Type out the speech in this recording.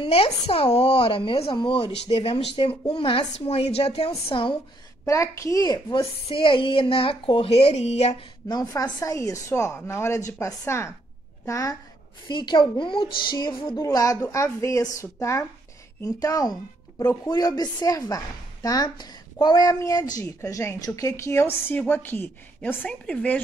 Nessa hora, meus amores, devemos ter o máximo aí de atenção para que você aí na correria não faça isso, ó, na hora de passar, tá? Fique algum motivo do lado avesso, tá? Então, procure observar, tá? Qual é a minha dica, gente? O que que eu sigo aqui? Eu sempre vejo